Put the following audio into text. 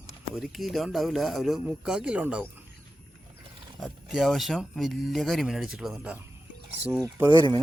1 kilo ഉണ്ടാവില്ല, ഒരു 3/4 kilo ഉണ്ടാവും. അത്യാവശ്യം വലിയ കരിമീൻ അടിച്ചിട്ടുള്ളത് കേട്ടോ. സൂപ്പർ കരിമീൻ.